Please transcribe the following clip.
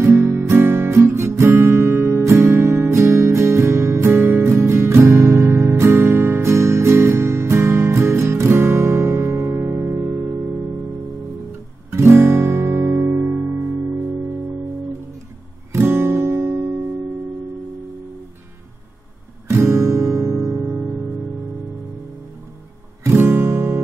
(no speech)